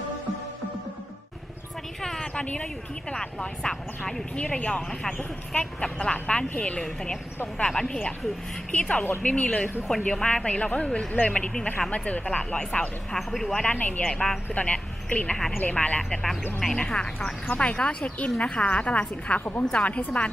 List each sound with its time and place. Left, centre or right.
2.0 s a sound: centre
2.4 s a woman's voice: centre
6.8 s a woman's voice: centre
13.3 s speech: centre
13.6 s a woman's voice: left
14.1 s speech: centre
14.5 s a woman's voice: left